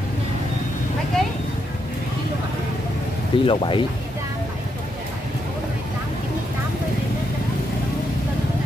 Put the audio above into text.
Mấy ký? Ký lô 7.